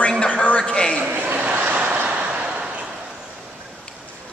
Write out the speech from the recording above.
The hurricane.